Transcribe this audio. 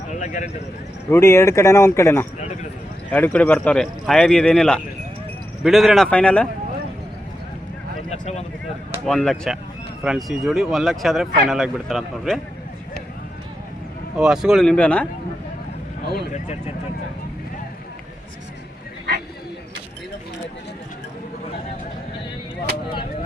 ರೂಢಿ ಎರಡು ಕಡೆನಾ ಒಂದು ಕಡೆನಾ? ಎರಡು ಕಡೆ ಬರ್ತಾವ್ರಿ. ಹಾಯದು ಇದೇನಿಲ್ಲ. ಬಿಡೋದ್ರಣ್ಣ ಫೈನಲ್? 1 ಲಕ್ಷ. ಫ್ರೆಂಡ್ಸ್, ಈ ಜೋಡಿ 1 ಲಕ್ಷ ಆದರೆ ಫೈನಲ್ ಆಗಿ ಬಿಡ್ತಾರಂತ ನೋಡ್ರಿ. ಓ, ಹಸುಗಳು ನಿಂಬೇನಾ?